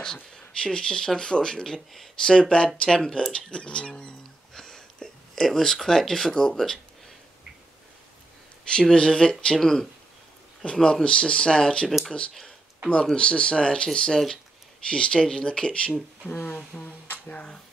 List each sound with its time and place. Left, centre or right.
0.0 s speech: centre
8.6 s speech: centre
13.1 s speech: centre